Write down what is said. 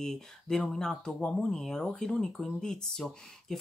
Denominato Uomo Nero, che l'unico indizio che